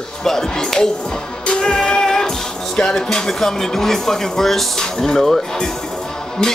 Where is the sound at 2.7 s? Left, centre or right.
Centre.